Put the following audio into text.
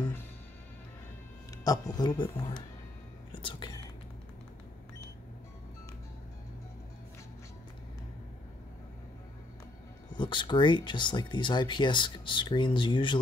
Up a little bit more, but it's okay. Looks great, just like these IPS screens usually.